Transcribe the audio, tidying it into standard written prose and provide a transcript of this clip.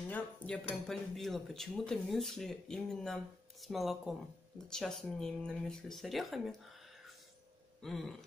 Я прям полюбила почему-то мюсли именно с молоком. Вот сейчас у меня именно мюсли с орехами.